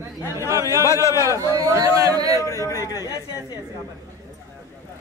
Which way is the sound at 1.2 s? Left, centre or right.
Right.